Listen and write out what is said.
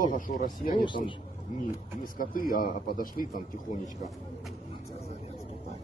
Благо, что россияне там не скоты, а подошли там тихонечко.